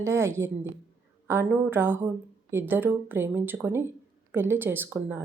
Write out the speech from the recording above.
అయ్యింది. అను, రాహుల్ ఇద్దరూ ప్రేమించుకుని పెళ్లి చేసుకున్నారు.